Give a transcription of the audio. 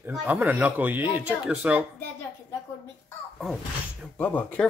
I'm gonna knuckle you. Check yourself. Dad knuckled me. Oh, Bubba, careful.